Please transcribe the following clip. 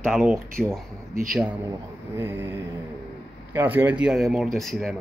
Talocchio, diciamolo. La Fiorentina deve mordersi le mani.